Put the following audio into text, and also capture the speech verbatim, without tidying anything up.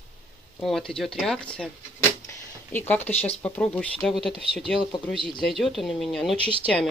Вот, идет реакция. И как-то сейчас попробую сюда вот это все дело погрузить. Зайдет он у меня, но частями.